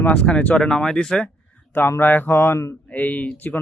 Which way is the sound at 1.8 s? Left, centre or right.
Left.